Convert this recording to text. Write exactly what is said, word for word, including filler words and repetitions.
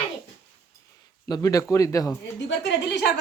না, বিটা করি দেখো। দুইবার করে দিলি।